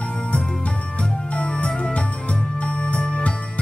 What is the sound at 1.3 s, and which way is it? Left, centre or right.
Music, left.